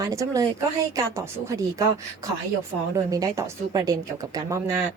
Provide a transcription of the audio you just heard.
จำเลยก็ให้การต่อสู้คดีก็ขอให้ยกฟ้องโดยไม่ได้ต่อสู้ประเด็นเกี่ยวกับการมอบอำนาจ